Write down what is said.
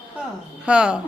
হ্যাঁ।